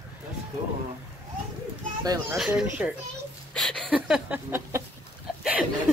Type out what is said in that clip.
That's cool. Balin, right there in your shirt.